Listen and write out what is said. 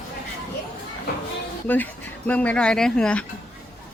เบิ่งเบิ่งแม่น้อยได้เหือ